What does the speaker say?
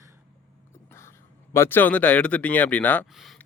பட்சை வந்து எடுத்துட்டீங்க அப்படின்னா.